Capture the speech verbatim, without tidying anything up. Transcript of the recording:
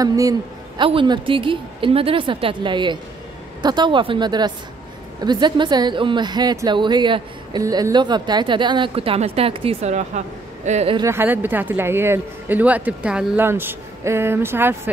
منين؟ أول ما بتيجي المدرسة بتاعت العيال، تطوع في المدرسة، بالذات مثلا الأمهات لو هي اللغة بتاعتها، ده أنا كنت عملتها كتير صراحة. آه، الرحلات بتاعت العيال، الوقت بتاع ال lunch، آه، مش عارفه.